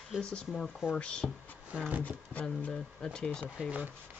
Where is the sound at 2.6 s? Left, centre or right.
Left.